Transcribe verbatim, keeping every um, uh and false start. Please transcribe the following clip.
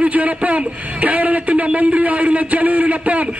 വിജയനൊപ്പം, കേരളത്തിന്റെ മന്ത്രിയായിരുന്ന ജലീലിനൊപ്പം.